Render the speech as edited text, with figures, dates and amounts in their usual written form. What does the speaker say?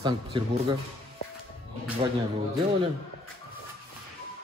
Санкт-Петербурга. 2 дня мы его делали.